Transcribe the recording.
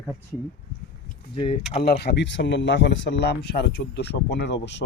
দেখাচ্ছি যে আল্লাহর হাবিব সাল্লাল্লাহু আলাইহি সাল্লাম 1415 বছর।